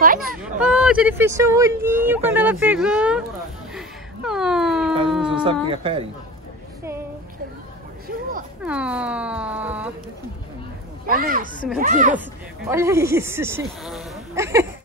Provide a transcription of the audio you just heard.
Pode? Pode, ele fechou o olhinho quando ela pegou. Oh. Sabe o que é petting? Oh. Olha isso, meu Deus. Olha isso, gente.